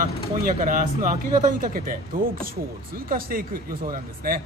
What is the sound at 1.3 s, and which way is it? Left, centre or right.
Speech, right.